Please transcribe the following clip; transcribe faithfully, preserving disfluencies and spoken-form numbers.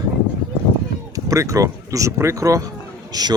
Прикро, дуже прикро, що.